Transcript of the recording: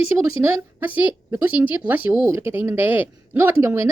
15도씨는 화씨 몇 도씨인지 구하시오 이렇게 돼 있는데 이거 같은 경우에는.